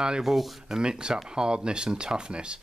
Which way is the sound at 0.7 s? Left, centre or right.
Right.